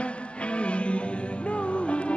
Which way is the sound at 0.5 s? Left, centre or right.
Left.